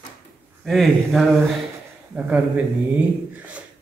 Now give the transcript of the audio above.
Ei, dar dacă ar veni,